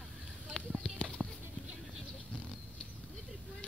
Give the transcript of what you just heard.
Ну, прикольно.